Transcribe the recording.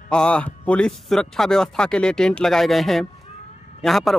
Police सुरक्षा व्यवस्था के लिए टेंट लगाए गए हैं। यहाँ पर।